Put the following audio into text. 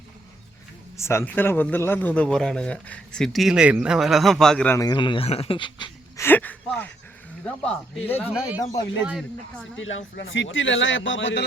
சந்தில் வந்துலாம் தூந்த போகிறானுங்க. சிட்டியில் என்ன வேலை தான் பார்க்குறானுங்க இவனுங்க. இதான்ப்பா வில்லேஜ்னா இதான்ப்பா வில்லேஜ். சிட்டிலலாம் எப்போ பார்த்தாலும்.